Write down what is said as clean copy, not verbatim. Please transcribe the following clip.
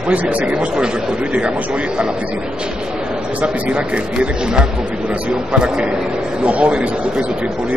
Pues seguimos con el recorrido y llegamos hoy a la piscina. Esta piscina que viene con una configuración para que los jóvenes ocupen su tiempo libre.